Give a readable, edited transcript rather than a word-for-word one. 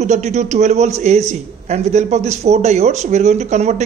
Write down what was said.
232 12 volts AC, and with the help of these four diodes we are going to convert.